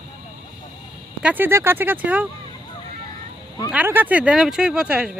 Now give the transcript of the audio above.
কাছে যাও, কাছে কাছে হও, আরো কাছে দেন, ছবি পচা আসবে।